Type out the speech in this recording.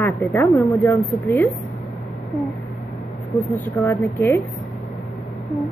Папе, да? Мы ему делаем сюрприз? Вкусный шоколадный кейкс.